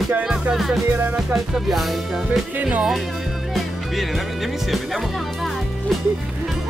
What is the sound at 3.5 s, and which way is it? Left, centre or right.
Speech, centre.